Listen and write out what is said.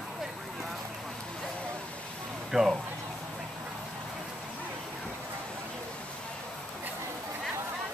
Go.